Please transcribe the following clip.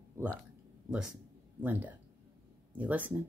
Look, listen, Linda, you listening?